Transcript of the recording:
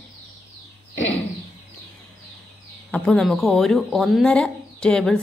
അപ്പോൾ നമുക്ക് ഒരു 1.5 ടേബിൾ